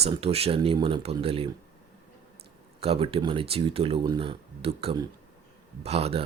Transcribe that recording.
సంతోషాన్ని మనం పొందలేం. కాబట్టి మన జీవితంలో ఉన్న దుఃఖం, బాధ.